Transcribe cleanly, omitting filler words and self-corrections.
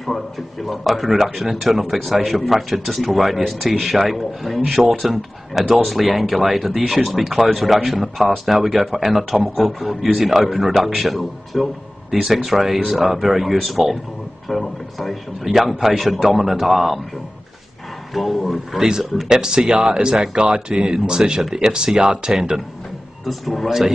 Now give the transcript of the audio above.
Open reduction, internal fixation, fractured distal radius T-shape, shortened and dorsally angulated. These used to be closed reduction in the past. Now we go for anatomical using open reduction. These x-rays are very useful. A young patient, dominant arm. These FCR is our guide to incision, the FCR tendon. So